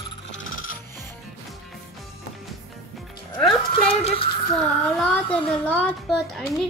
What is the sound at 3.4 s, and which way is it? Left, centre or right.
Speech, left.